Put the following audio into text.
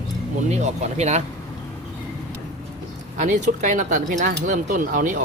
หมุนนี่ออกก่อนนะพี่นะ อันนี้ชุดไกด์หน้าตัดพี่นะ เริ่มต้นเอานี้ออก